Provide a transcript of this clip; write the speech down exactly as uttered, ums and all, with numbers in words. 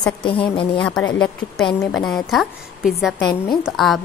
सकते हैं। मैंने यहाँ पर इलेक्ट्रिक पैन में बनाया था, पिज़्ज़ा पैन में, तो आप।